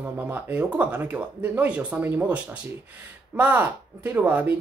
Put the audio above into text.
のまま、6番かな、今日は。で、ノイジーをスタメンに戻したし、まあ、テルはベン